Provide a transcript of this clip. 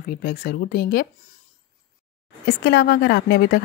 Feedback ज़रूर देंगे। इसके अलावा अगर आपने अभी तक